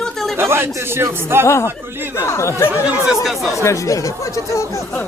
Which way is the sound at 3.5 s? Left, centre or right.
Left.